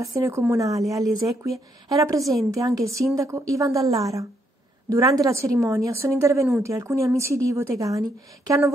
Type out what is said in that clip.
Comunale alle esequie era presente anche il sindaco Ivan Dallara. Durante la cerimonia sono intervenuti alcuni amici di Ivo Tegani che hanno